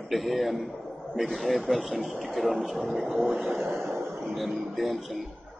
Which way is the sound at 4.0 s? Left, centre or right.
Right.